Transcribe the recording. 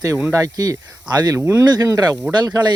உண்டாக்கி அதில் உண்ணுகின்ற உடல்களை.